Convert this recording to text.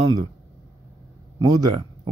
Muda.